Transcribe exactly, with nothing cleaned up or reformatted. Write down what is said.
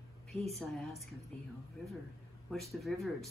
Peace I ask of thee, O river. Watch the river.